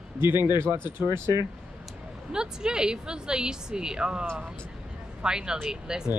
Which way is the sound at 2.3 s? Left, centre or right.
Centre.